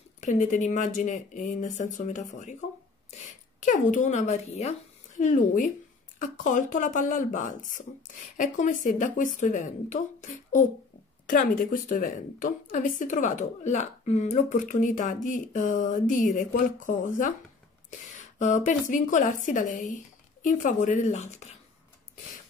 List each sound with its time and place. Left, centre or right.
0.2 s a woman's voice: left
3.6 s a woman's voice: left